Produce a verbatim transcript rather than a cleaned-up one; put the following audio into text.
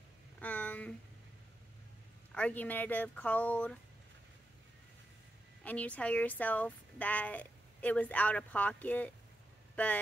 Um, argumentative, cold, and you tell yourself that it was out of pocket, but